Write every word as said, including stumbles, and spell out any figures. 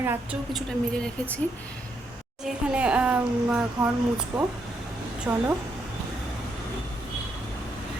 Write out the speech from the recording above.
রাত্রেও কিছুটা মেজে রেখেছি। এখানে ঘর মুছবো, চলো।